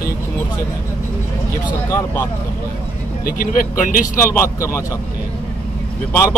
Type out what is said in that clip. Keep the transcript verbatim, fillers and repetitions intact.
संयुक्त मोर्चे ने कि अब सरकार बात कर रहे हैं, लेकिन वे कंडीशनल बात करना चाहते हैं। वे बार बार।